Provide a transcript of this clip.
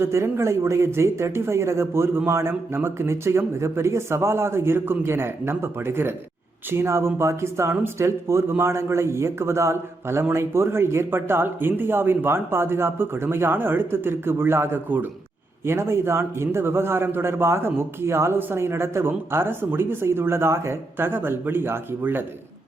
திறன்களை உடைய J-35 ரக போர் விமானம் நமக்கு நிச்சயம் மிகப்பெரிய சவாலாக இருக்கும் என நம்பப்படுகிறது. சீனாவும் பாகிஸ்தானும் ஸ்டெல்த் போர் விமானங்களை இயக்குவதால் பலமுனை போர்கள் ஏற்பட்டால் இந்தியாவின் வான் பாதுகாப்பு கடுமையான அழுத்தத்திற்கு உள்ளாகக்கூடும். எனவேதான் இந்த விவகாரம் தொடர்பாக முக்கிய ஆலோசனை நடத்தவும் அரசு முடிவு செய்துள்ளதாக தகவல் வெளியாகியுள்ளது.